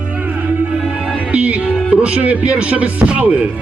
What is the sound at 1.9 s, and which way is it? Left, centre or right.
Speech, right.